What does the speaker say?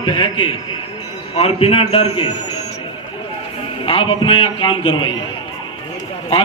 भय के और बिना डर के आप अपना यहाँ काम करवाइए। और।